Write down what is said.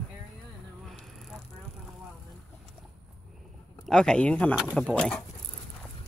Area, and then we'll walk around for a little while and then. Okay, you can come out. Good boy.